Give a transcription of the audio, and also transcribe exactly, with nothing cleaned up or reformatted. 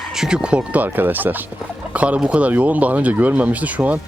Çünkü korktu arkadaşlar. Karı bu kadar yoğun daha önce görmemişti. Şu an.